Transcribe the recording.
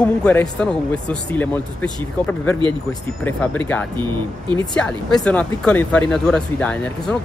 Comunque restano con questo stile molto specifico proprio per via di questi prefabbricati iniziali. Questa è una piccola infarinatura sui diner, che sono